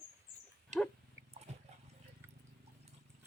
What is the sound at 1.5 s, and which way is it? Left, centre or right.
Dog, right.